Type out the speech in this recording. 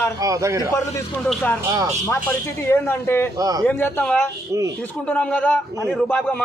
దగ్గర. టిప్పర్లు తీసుకుంటారు సార్. మా పరిస్థితి ఏంటంటే ఏం చేస్తావా, తీసుకుంటున్నాం కదా అని రుబాబ్గా.